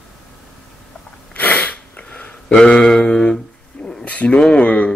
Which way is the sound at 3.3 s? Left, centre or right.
Centre.